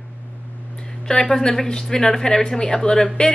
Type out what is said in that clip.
Join my post notifications to be notified every time we upload a video.